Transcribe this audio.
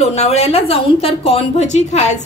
लोणावळ्याला जाऊन तर कॉर्न भजी खायचं.